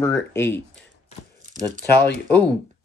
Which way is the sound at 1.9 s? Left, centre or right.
Left.